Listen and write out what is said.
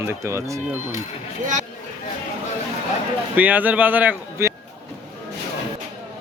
দেখতে পাচ্ছি। পেঁয়াজের বাজার।